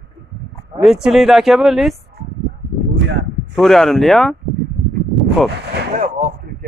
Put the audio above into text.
Nechilikda aka bu list? 4,5lik, ha? Xo'p.